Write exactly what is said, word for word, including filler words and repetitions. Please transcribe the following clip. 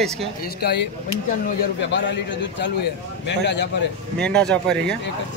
इसके? इसका ये पंचानवे हजार रुपया, बारह लीटर दूध चालू है, मेंढा जाफर है। मेंढा जाफर है क्या? एक।